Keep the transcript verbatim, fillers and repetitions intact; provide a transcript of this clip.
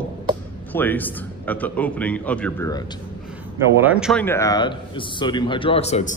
Placed at the opening of your burette. Now what I'm trying to add is a sodium hydroxide.